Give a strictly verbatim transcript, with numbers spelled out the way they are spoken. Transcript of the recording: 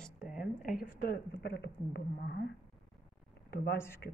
Έχει αυτό εδώ πέρα το κούμπωμα. Το βάζεις και.